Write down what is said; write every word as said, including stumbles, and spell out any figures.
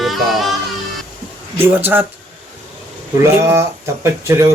होता. देवाचा हात. तुला तपश्चर्यावर.